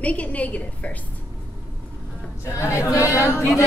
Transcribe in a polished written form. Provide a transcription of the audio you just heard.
Make it negative first.